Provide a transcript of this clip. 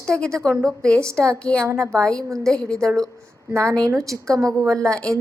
ತೆಗೆದುಕೊಂಡು ಪೇಸ್ಟ್ ಹಾಕಿ ಅವನ ಬಾಯಿ ಮುಂದೆ ಹಿಡಿದಳು. ನಾನೇನು ಚಿಕ್ಕ ಮಗುವಲ್ಲ.